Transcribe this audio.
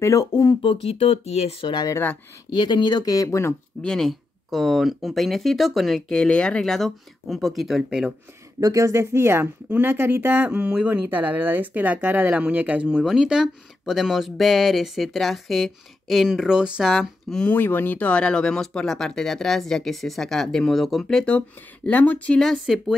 Pelo un poquito tieso, la verdad. Y he tenido que, bueno, viene con un peinecito con el que le he arreglado un poquito el pelo. Lo que os decía, una carita muy bonita. La verdad es que la cara de la muñeca es muy bonita. Podemos ver ese traje en rosa muy bonito. Ahora lo vemos por la parte de atrás, ya que se saca de modo completo. La mochila se puede